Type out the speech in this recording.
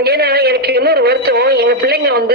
ஏன்னா எனக்கு இன்னொரு வருத்தம், எங்க பிள்ளைங்க வந்து.